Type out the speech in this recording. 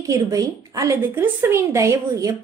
கிருபை அல்லது கிறிஸ்துவின் தயவு.